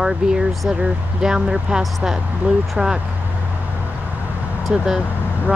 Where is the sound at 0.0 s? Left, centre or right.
Centre.